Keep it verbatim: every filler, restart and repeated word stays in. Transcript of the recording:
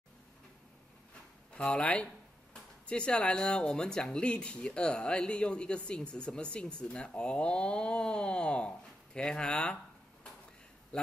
好，来，接下来呢，我们讲例题二，来利用一个性质，什么性质呢？哦，OK 哈。